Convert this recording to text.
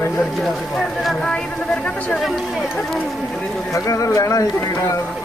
لینا سی۔